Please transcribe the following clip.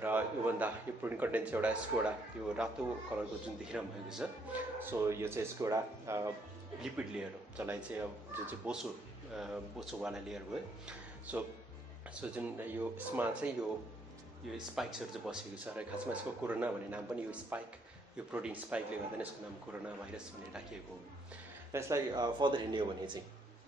र योभन्दा यो protein content चाहिँ एउटा यसको एउटा यो रातो कलरको जुन देखिरहनु भएको छ, सो यो चाहिँ यसको एउटा लिपिड लेयर हो, जसलाई चाहिँ अब जुन चाहिँ बोसोवाला लेयर भयो। सो जुन यो यसमा चाहिँ यो स्पाइक्सहरू चाहिँ बसेको छ र खासमा यसको कोरोना भन्ने नाम पनि यो स्पाइक, यो प्रोटिन स्पाइकले गर्दा नै यसको नाम कोरोना भाइरस भनेर राखिएको हो। र यसलाई फर्दर हेर्ने हो भने चाहिँ।